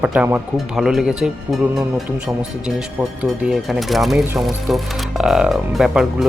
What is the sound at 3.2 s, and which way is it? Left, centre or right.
Speech, centre.